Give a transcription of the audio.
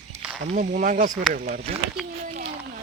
അന്ന് മൂന്നാം ക്ലാസ് വരെ ഉള്ളായിരുന്നു.